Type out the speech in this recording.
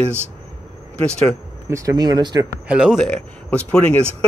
Mr. Mr. Hello there was putting his